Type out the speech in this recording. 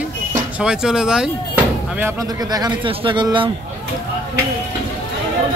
সবাই চলে যায়। আমি আপনাদেরকে দেখানোর চেষ্টা করলাম।